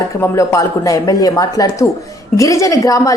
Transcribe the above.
కార్యక్రమంలో పాల్గొన్న ఎమ్మెల్యే మాట్లాడుతూ గిరిజన గ్రామాల్లో.